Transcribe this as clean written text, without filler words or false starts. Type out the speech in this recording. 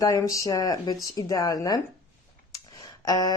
Wydają się być idealne.